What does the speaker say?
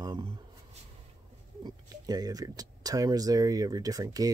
Yeah, you have your timers there, you have your different gauges.